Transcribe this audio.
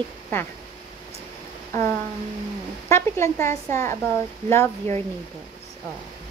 Ta. Topic lang ta sa about love your neighbors. Oh.